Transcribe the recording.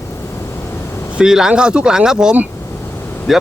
สี่หลังเข้าทุกหลังครับผม